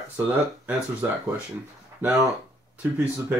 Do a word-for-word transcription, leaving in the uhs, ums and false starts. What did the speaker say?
So that answers that question. Now, two pieces of paper.